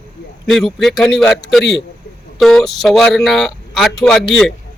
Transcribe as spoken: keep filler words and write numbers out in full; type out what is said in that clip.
ની રૂપરેખાની વાત કરીએ તો સવારના આઠ વાગ્યે.